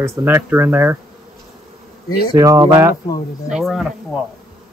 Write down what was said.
There's the nectar in there. Yeah, See all that? So we're on a flow.